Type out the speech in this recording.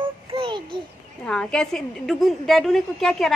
हाँ, कैसे डुगू डैडू ने को क्या क्या?